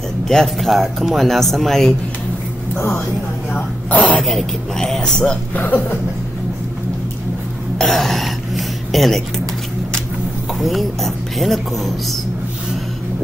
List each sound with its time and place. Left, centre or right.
0.3 s speech: centre
3.5 s speech: centre
4.2 s speech: centre
5.5 s speech: left
7.7 s speech: centre
10.6 s speech: centre